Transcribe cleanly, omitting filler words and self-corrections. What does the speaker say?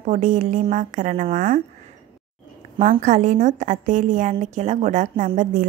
පොඩි ඉල්ලීමක් කරනවා. මං කලිනුත් අතේ ලියන්න කියලා ගොඩක් නම්බර් දීලා.